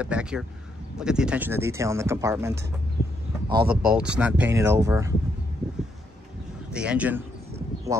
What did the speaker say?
Back here, look at the attention to detail in the compartment. All the bolts not painted over. The engine, while